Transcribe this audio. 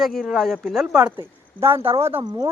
గిరిరాజ పిల్లలు పడతాయి. దాని తర్వాత